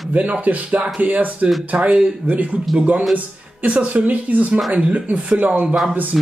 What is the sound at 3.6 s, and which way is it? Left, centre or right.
Speech, right.